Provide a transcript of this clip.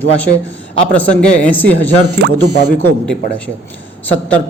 ઉજવાશે. આ પ્રસંગે 80,000થી વધુ ભાવિકો ઉમટી પડે છે. 17.